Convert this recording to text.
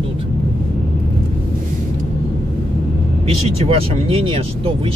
Пишите ваше мнение, что вы